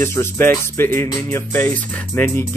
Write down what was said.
Disrespect, spitting in your face, and then you